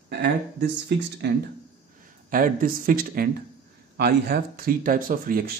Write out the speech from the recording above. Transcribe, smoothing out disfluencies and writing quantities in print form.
At this fixed end, I have three types of reaction.